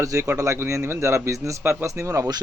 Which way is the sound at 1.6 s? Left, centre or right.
Right.